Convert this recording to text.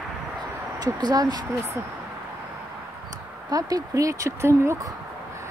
Çok güzelmiş burası. Ben pek buraya çıktığım yok.